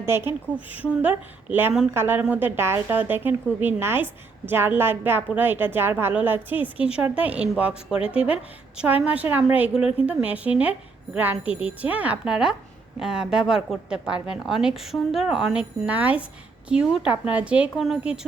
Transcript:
দেখেন খুব সুন্দর লেমন কালারের মধ্যে ডায়ালটাও দেখেন খুবই নাইস। যার লাগবে আপুরা, এটা যার ভালো লাগছে স্ক্রিনশট দেয় ইনবক্স করে দিবেন। 6 মাসের আমরা এগুলোর কিন্তু মেশিনের গ্যারান্টি দিচ্ছি, হ্যাঁ, আপনারা ব্যবহার করতে পারবেন। অনেক সুন্দর, অনেক নাইস, কিউট। আপনারা যে কোনো কিছু।